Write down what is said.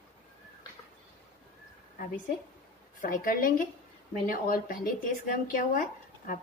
अब इसे फ्राई कर लेंगे। मैंने ऑयल पहले ही तेज़ गर्म किया हुआ है। आप।